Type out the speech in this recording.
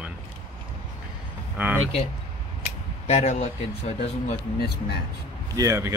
Make it better looking so it doesn't look mismatched. Yeah, because.